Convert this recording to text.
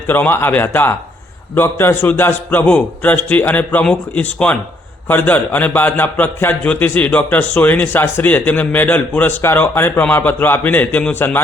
કરવામાં આવ્યા હતા. ડોક્ટર સુરદાસ પ્રભુ, ટ્રસ્ટી અને પ્રમુખ, ઇસ્કોન ખડદર અને ભારતના પ્રખ્યાત જ્યોતિષી ડોક્ટર સોહિની શાસ્ત્રીએ તેમને મેડલ, પુરસ્કારો અને પ્રમાણપત્રો આપીને તેમનું સન્માન.